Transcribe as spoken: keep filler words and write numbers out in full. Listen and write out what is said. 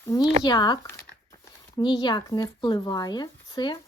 Ніяк, ніяк не впливає це.